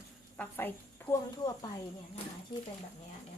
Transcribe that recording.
ปลั๊กไฟพ่วงทั่วไปเนี่ยนะคะที่เป็นแบบนี้เนี่ย